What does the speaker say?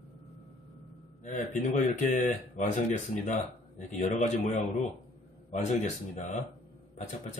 네, 비누가 이렇게 완성됐습니다. 이렇게 여러가지 모양으로 완성됐습니다. 반짝반짝.